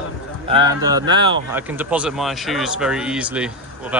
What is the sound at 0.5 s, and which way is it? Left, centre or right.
Speech, centre.